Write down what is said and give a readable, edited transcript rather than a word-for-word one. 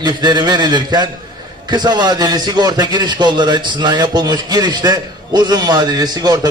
Teklifleri verilirken kısa vadeli sigorta giriş kolları açısından yapılmış girişte uzun vadeli sigorta